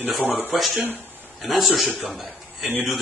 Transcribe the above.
In the form of a question, an answer should come back. And you do